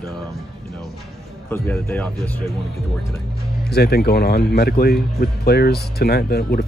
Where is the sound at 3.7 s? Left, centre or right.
Left.